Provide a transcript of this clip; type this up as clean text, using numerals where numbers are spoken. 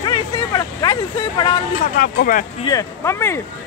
चलो इससे भी बड़ा गाइस, इससे भी बड़ा वाला दिखाता हूँ आपको मैं। ये मम्मी।